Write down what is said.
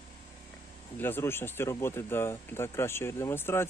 Для зручності роботи та для кращої демонстрації.